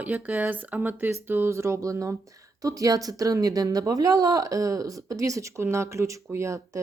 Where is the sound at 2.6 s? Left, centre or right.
Right.